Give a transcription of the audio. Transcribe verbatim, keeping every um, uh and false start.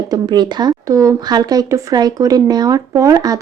একদম বৃথা। তো হালকা একটু ফ্রাই করে নেওয়ার পর আদা।